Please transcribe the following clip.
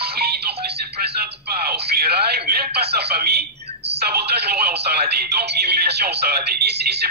Fui, donc ne se présente pas aux funérailles, même pas sa famille. Sabotage moko ya kosakana te, donc humiliation ya kosakana te. Il se